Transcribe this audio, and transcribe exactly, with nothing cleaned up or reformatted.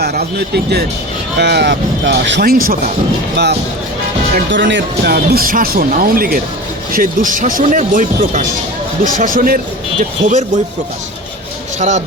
রাজনৈতিক যে আহ, আহ, সহিংসতা বা এক ধরনের আহ, দুঃশাসন আওয়ামী লীগের, সেই দুঃশাসনের বহিঃপ্রকাশ, দুঃশাসনের যে ক্ষোভের বহিঃপ্রকাশ সারা।